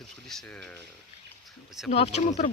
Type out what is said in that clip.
Тим скоріше оця Ну а в чому проблема.